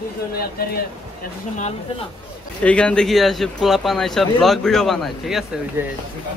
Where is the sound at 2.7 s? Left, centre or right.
Centre.